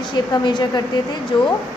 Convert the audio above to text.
Shape का major करते थे जो।